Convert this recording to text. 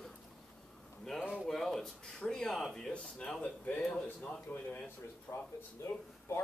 No, well, it's pretty obvious now that Baal is not going to answer his prophets. No.